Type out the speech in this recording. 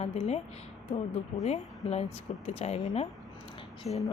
দিলে তো দুপুরে লাঞ্চ করতে চাইবে না, সেজন্য।